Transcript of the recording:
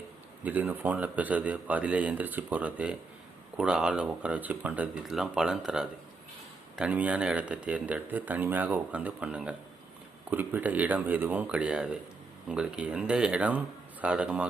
திடீர்னு ஃபோனில் பேசுறது, பாதியிலே எந்திரிச்சு போகிறது, கூட ஆளை உட்கார வச்சு பண்ணுறது, இதெல்லாம் பலன் தராது. தனிமையான இடத்தை தேர்ந்தெடுத்து தனிமையாக உட்காந்து பண்ணுங்கள். குறிப்பிட்ட இடம் எதுவும் கிடையாது. உங்களுக்கு எந்த இடம் சாதகமாக.